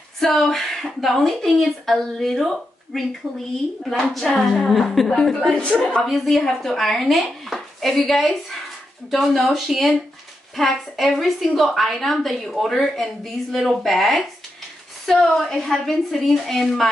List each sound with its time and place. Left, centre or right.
0.2 s a woman's voice: centre
5.5 s a woman's voice: left
6.0 s a woman's voice: centre
7.4 s chopping: centre
9.1 s a woman's voice: centre